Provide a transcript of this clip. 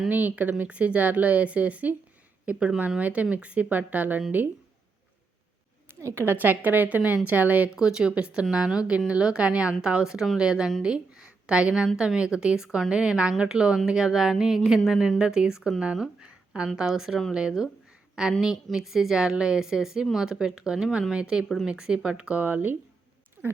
అన్నీ ఇక్కడ మిక్సీ జార్లో వేసేసి ఇప్పుడు మనమైతే మిక్సీ పట్టాలండి. ఇక్కడ చక్కెర అయితే నేను చాలా ఎక్కువ చూపిస్తున్నాను గిన్నెలో, కానీ అంత అవసరం లేదండి, తగినంత మీకు తీసుకోండి. నేను అంగట్లో ఉంది కదా అని గిన్నె నిండా తీసుకున్నాను, అంత అవసరం లేదు. అన్నీ మిక్సీ జార్లో వేసేసి మూత పెట్టుకొని మనమైతే ఇప్పుడు మిక్సీ పట్టుకోవాలి.